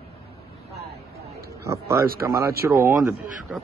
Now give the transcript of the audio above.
Rapaz, o camarada tirou onda, bicho.